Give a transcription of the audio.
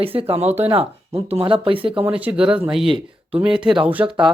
पैसे कमावतोय ना, मग तुम्हाला पैसे कमवण्याची गरज नाहीये, तुम्ही येथे राहू शकता.